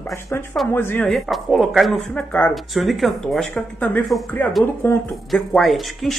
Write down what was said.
Bastante famosinho aí, pra colocar ele no filme é caro. Seu Nick Antosca, que também foi o criador do conto The Quiet, que